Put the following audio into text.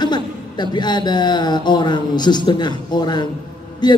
Tapi ada orang, setengah orang, dia.